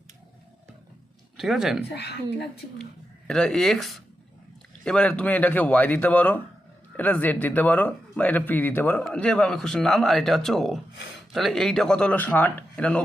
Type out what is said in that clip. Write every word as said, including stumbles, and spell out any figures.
ঠিক আছে? স্যার, হাত লাগছে পুরো। এটা এক্স। এবারে তুমি এটাকে ওয়াই দিতে পারো, এটা জেড দিতে পারো বা এটা পি দিতে পারো, যেভাবে খুশি নাম। আর এটা হচ্ছে ও। তাহলে এইটা কত হলো? ষাট। এটা।